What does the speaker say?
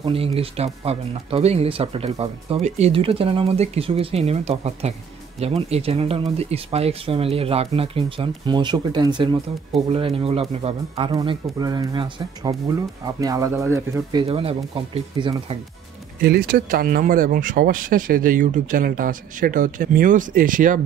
কোনো ইংলিশ ডাব পাবেন না, তবে ইংলিশ সাবটাইটেল পাবেন। তবে এই দুটো চ্যানেলের মধ্যে কিছু কিছু এনিমে তফাৎ থাকে। যেমন এই চ্যানেলটার মধ্যে Spy X Family, Ragna Crimson, Mushoku টেনসের মতো পপুলার অ্যানিমেগুলো আপনি পাবেন। আরও অনেক পপুলার অ্যানিমে আছে, সবগুলো আপনি আলাদা আলাদা এপিসোড পেয়ে যাবেন এবং কমপ্লিট সিজনও থাকবে। এই লিস্টের 4 নম্বর এবং সবার শেষে যে ইউটিউব চ্যানেলটা আছে সেটা হচ্ছে মিউজ এশিয়া।